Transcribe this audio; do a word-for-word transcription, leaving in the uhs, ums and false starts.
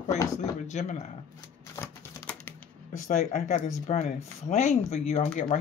Aquarius, Libra, Gemini. It's like I got this burning flame for you. I'm getting right.